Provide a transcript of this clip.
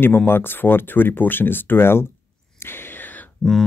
Minimum marks for theory portion is 12.